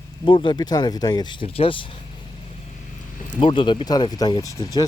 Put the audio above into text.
Burada bir tane fidan yetiştireceğiz. Burada da bir tane fidan yetiştireceğiz.